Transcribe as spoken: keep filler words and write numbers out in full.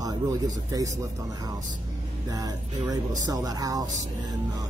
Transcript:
Uh, it really gives a facelift on the house that they were able to sell that house in uh,